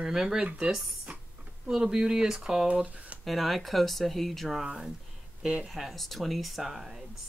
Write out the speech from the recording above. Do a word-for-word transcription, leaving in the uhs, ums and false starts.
Remember, this little beauty is called an icosahedron. It has twenty sides.